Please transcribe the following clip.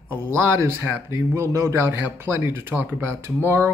A lot is happening. We'll no doubt have plenty to talk about tomorrow.